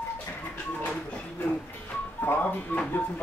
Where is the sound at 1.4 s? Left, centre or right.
Left.